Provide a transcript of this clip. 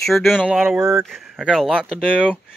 Sure doing a lot of work. I got a lot to do.